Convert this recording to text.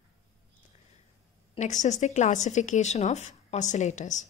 Next is the classification of oscillators.